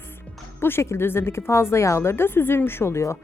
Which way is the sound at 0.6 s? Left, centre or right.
Left.